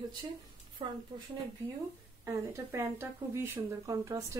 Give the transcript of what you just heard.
হচ্ছে front পোর্শনের view. And এটা প্যান্টটা খুবই সুন্দর কন্ট্রাস্টের।